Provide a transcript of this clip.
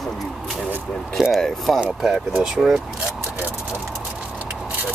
Okay, final pack of this rip.